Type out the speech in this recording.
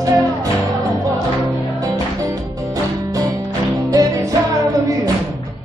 Any time of year.